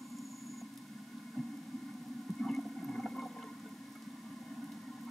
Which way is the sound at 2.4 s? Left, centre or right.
Centre.